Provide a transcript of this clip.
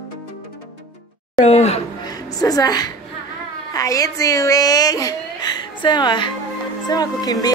Sasa, how you doing? Sema, sema kukimbia.